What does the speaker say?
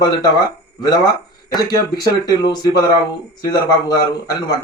తింటావా విధవా? రాజకీయ భిక్ష పెట్టిళ్ళు శ్రీపదరావు శ్రీధర్ బాబు గారు అని నువ్వు.